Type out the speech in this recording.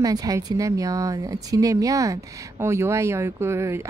잘 지내면 요 아이 얼굴.